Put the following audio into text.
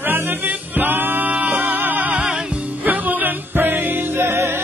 Rather be blind, crippled and crazy.